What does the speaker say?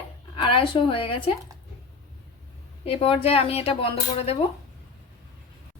250 হয়ে গেছে। এই পর্যায়ে আমি এটা বন্ধ করে দেব।